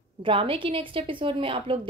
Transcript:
ड्रामे की next episode में आप लोग।